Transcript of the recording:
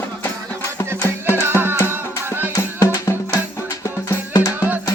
కాలమొచ్చే సెల్లెలా, మన ఇల్లు శుభ్రంగుంచు సెల్లెలో.